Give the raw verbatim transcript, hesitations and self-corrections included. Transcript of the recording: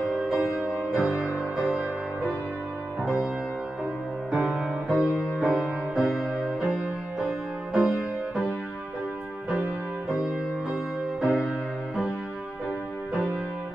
(no speech)